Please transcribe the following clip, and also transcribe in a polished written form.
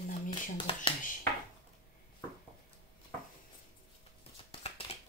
Na miesiąc wrzesień.